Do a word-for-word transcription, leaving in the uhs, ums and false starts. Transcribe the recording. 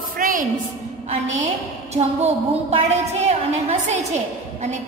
Friends. અને jumbo બૂમ પાડે છે અને હસે છે અને.